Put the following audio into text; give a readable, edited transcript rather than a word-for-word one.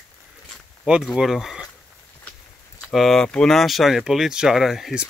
Odgovorno ponašanje političara iz